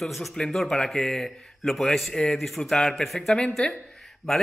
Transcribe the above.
Todo su esplendor para que lo podáis disfrutar perfectamente, ¿vale?